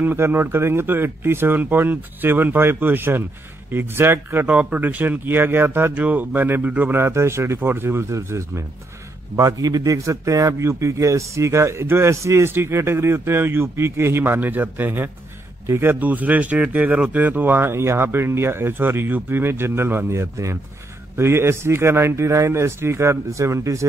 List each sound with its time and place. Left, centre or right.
0.0 s a man's voice: right
4.5 s speech: right
6.9 s a man's voice: right
9.4 s a man's voice: right
15.6 s a man's voice: right
16.0 s a man's voice: right